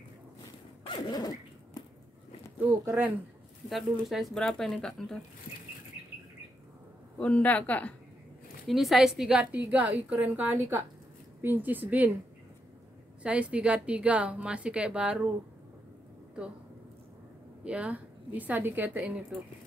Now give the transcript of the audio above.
Tuh keren. Ntar dulu size berapa ini kak? Ntar. Oh enggak kak. Ini size 33. Ih, keren kali kak. Pincis bin. Size 33, masih kayak baru. Tuh. Ya, bisa diketek ini tuh.